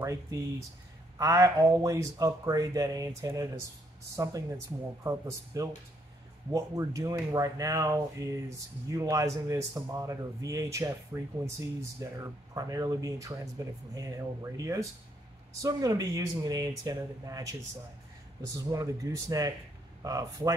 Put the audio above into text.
Break these. I always upgrade that antenna to something that's more purpose-built. What we're doing right now is utilizing this to monitor VHF frequencies that are primarily being transmitted from handheld radios. So I'm going to be using an antenna that matches that. This is one of the gooseneck flex.